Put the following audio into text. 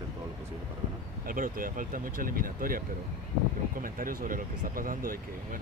Todo lo posible para ganar. Álvaro, todavía falta mucha eliminatoria, pero un comentario sobre lo que está pasando, de que, bueno,